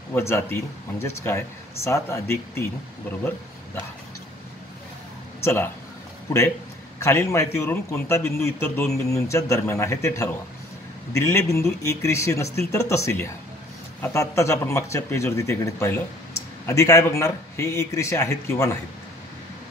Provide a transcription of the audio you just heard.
वजा 3 म्हणजेच काय, 7 अधिक 3 बरोबर 10. चला पुढे, खालील माहितीवरून कोणता बिंदू इतर दोन बिंदूंच्या दरम्यान आहे ते ठरवा. दिलेले बिंदू एकरेषीय नसतील तर तसे लिहा. आता आत्ताच आपण मागच्या पेजवरती ते गणित पाहिलं. आधी काय बघणार, हे एकरेषीय आहेत किंवा नाहीत.